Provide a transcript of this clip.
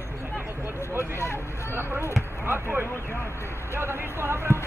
Skoči, na prvu, tako je. Evo da nisi to napravio.